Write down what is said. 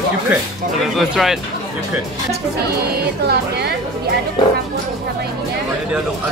육회. Let's try it. 육회. Si telurnya diaduk, dicampur sama ininya. Telurnya diaduk.